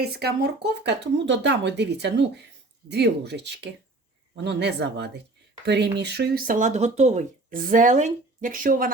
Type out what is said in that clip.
Корейська морковка, тому додам, ось дивіться, ну, 2 ложечки. Воно не завадить. Перемішую, салат готовий. Зелень, якщо вона.